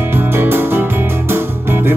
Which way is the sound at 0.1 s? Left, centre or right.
Right.